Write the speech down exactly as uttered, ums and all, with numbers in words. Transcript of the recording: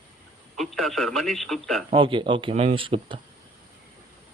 Gupta sir, Manish Gupta. Okay okay Manish Gupta.